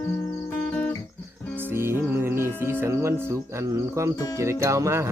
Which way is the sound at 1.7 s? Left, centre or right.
Right.